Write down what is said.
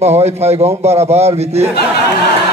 Ҳои пайгон барабар бити.